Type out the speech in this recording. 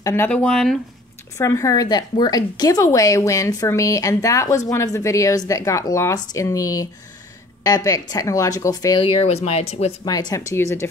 Another one from her that were a giveaway win for me, and that was one of the videos that got lost in the epic technological failure was with my attempt to use a